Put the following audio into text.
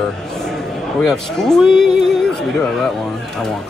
We have Squeeze. We do have that one. I want.